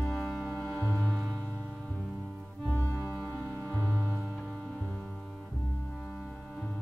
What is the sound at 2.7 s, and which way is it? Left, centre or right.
Music, left.